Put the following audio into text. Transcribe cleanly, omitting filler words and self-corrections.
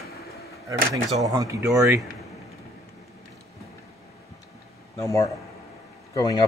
Everything's all hunky-dory. No more going up.